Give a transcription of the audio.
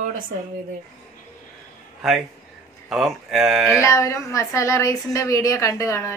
Serve ചെയ്ത്. Hi. അപ്പം എല്ലാവരും മസാല റൈസിന്റെ വീഡിയോ കണ്ടു കാണും.